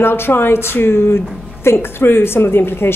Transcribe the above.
And I'll try to think through some of the implications.